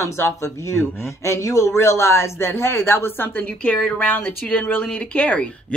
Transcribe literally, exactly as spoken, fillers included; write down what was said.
Comes off of you, Mm-hmm. and you will realize that, hey, that was something you carried around that you didn't really need to carry.